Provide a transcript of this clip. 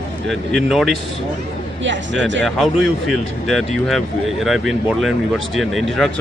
In Northeast? Yes. Then, how do you feel that you have arrived in Bodoland University and interaction?